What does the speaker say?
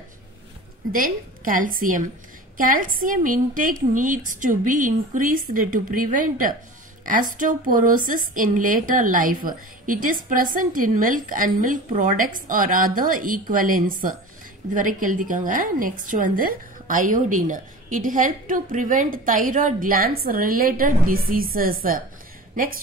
Then calcium. Calcium intake needs to be increased to prevent osteoporosis in later life. It is present in milk and milk products or other equivalents. இது வரைக்கும் எழுதிக்கோங்க. Next வந்து iodine. It help to prevent thyroid glands related diseases. Next.